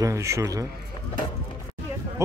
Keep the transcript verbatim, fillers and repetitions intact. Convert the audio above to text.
Düşürdü.